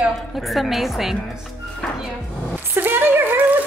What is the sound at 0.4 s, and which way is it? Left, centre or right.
Speech, centre.